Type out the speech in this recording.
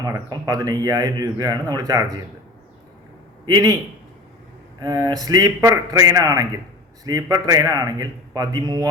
അടക്കം 15,000 രൂപയാണ് നമ്മൾ ചാർജ് ചെയ്യുന്നത്. ഇനി സ്ലീപ്പർ ട്രെയിനാണെങ്കിൽ 13,000.